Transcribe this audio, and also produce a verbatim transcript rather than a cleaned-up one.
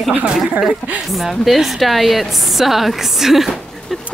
Are. This diet sucks.